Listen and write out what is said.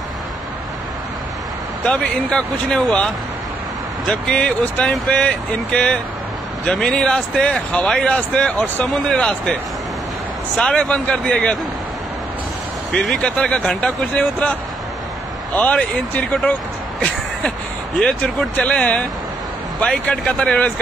तब इनका कुछ नहीं हुआ, जबकि उस टाइम पे इनके जमीनी रास्ते, हवाई रास्ते और समुद्री रास्ते सारे बंद कर दिए गए थे। फिर भी कतर का घंटा कुछ नहीं उतरा। और इन चिरकुटों ये चिरकुट चले हैं बाइकट कतर एयरवेज।